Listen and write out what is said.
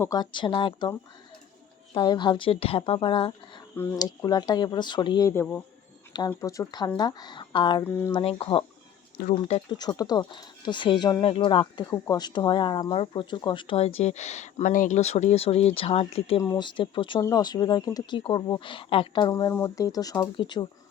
শোকাচ্ছে না একদম। তাই ভাবছি ঢ্যাপা পাড়া এই কুলারটাকে পুরো সরিয়েই দেবো, কারণ প্রচুর ঠান্ডা। আর মানে রুমটা একটু ছোটো তো তো সেই জন্য এগুলো রাখতে খুব কষ্ট হয়। আর আমারও প্রচুর কষ্ট হয় যে মানে এগুলো সরিয়ে সরিয়ে ঝাঁট দিতে, মুছতে প্রচণ্ড অসুবিধা হয়। কিন্তু কী করব, একটা রুমের মধ্যেই তো সব কিছু।